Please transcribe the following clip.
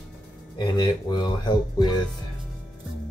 And it will help with